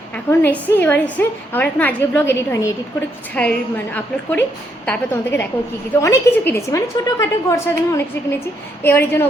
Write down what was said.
এখন এসেছি, এবার এসে আমার এখন আজকে ব্লগ এডিট হয়নি, এডিট করে ছাড় মানে আপলোড করি, তারপর তোমাদেরকে দেখো কী কিছু অনেক কিছু কিনেছি, মানে ছোটোখাটো ঘর সাজানো অনেক কিছু কিনেছি এবারের জন্য।